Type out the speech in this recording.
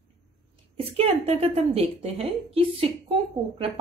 इसके अंतर्गत हम देखते हैं कि सिक्कों को